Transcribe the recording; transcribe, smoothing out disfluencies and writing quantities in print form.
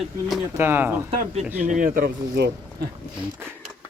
5 миллиметров зазор, там 5 миллиметров зазор. Так.